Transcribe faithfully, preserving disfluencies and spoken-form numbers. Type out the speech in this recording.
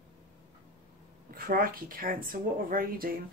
Crikey, Cancer, what a reading.